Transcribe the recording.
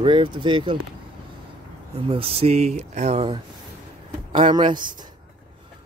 Rear of the vehicle, and we'll see our armrest.